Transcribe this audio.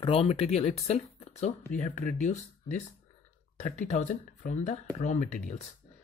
raw material itself. So we have to reduce this 30,000 from the raw materials.